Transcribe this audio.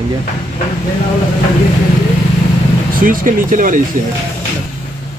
Switch के नीचे वाले हिस्से में।